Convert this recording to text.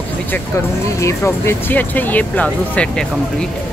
भी चेक करूँगी, ये फ्रॉक भी अच्छी है। अच्छा ये प्लाजो सेट है कंप्लीट।